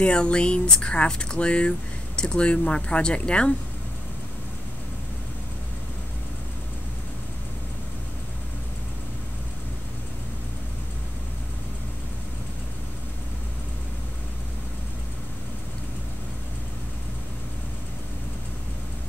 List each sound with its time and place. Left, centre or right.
0.0 s speech: centre